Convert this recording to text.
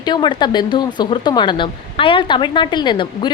ഏറ്റവും അടുത്ത ബന്ധുവും സുഹൃത്തുമാണെന്നും അയാൾ തമിഴ്നാട്ടിൽ നിന്നും.